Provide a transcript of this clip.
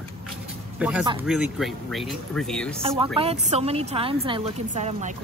It has really great rating reviews. I walk by it so many times and I look inside, I'm like,